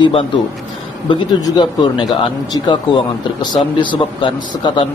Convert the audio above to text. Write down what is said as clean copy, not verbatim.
Dibantu. Begitu juga perniagaan jika kewangan terkesan disebabkan sekatan.